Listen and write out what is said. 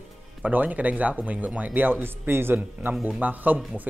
Và đó là những cái đánh giá của mình về máy Dell Inspiron 5430, một phiên.